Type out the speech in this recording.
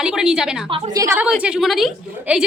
খালি করে নিয়ে যাবে না। কে কথা বলছে সুমনাদি? এই যে।